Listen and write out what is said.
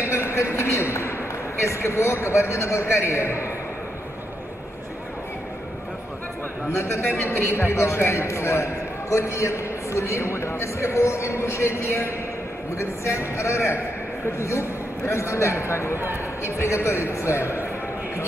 Кантемир, СКФО Кабардино-Балкария. На татами 3 приглашается Котиев Сулим, СКФО Ингушетия, Мгдсян Арарат, Юг, Краснодар. И приготовиться.